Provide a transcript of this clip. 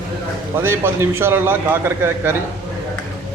10 నిమిషాలలో కాకరకాయ కర్రీ.